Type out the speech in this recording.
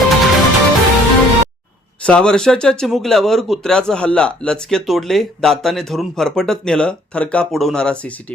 6 वर्षाच्या चिमुकल्यावर कुत्र्याचा हल्ला, लचके तोडले, दाताने धरून फरफटत नेलं, थरकाप उडवणारा सीसीटीव्ही.